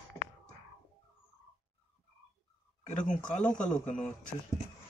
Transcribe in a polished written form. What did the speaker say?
এরকম কালো কালো কেন হচ্ছে?